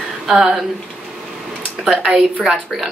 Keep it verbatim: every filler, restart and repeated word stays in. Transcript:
Um, but I forgot to bring on